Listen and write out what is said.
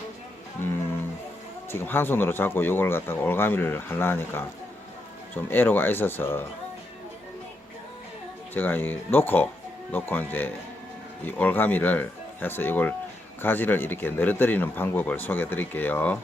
지금 한 손으로 잡고 이걸 갖다가 올가미를 하려 하니까 좀 애로가 있어서 제가 이 놓고 이제 이 올가미를 해서 이걸 가지를 이렇게 늘어뜨리는 방법을 소개해 드릴게요.